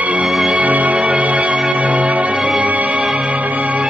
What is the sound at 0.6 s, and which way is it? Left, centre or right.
Music, right.